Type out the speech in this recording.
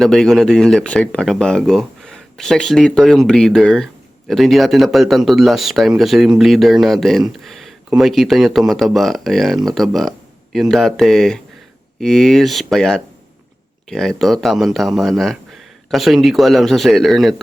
Nabay ko na din yung left side para bago. Tapos next dito yung bleeder. Ito hindi natin napalitan to last time kasi yung bleeder natin, kung makikita nyo to mataba. Ayan, mataba. Yung dati is payat. Kaya ito, tamang-tama na. Kaso hindi ko alam sa seller nito.